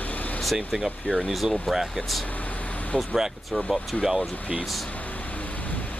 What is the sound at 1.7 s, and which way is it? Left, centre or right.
Speech, centre.